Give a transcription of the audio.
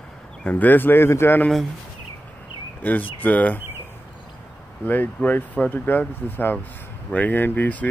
And this, ladies and gentlemen, is the late great Frederick Douglass's house right here in D.C.